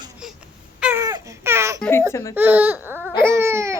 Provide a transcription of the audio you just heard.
Дивіться на цього. Помощника.